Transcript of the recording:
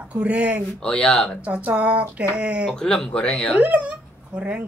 Goreng. Oh ya. Cocok deh. Oh, gelem goreng ya. Gelem. Goreng.